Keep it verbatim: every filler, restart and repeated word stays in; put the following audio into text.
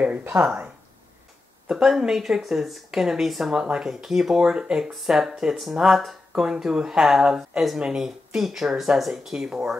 Pi. The button matrix is going to be somewhat like a keyboard, except it's not going to have as many features as a keyboard.